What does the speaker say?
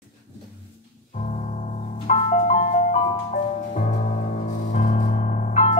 (no speech)